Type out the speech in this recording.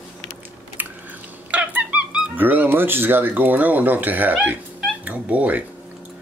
Gorilla Munchie's got it going on, don't they, Happy? Oh boy.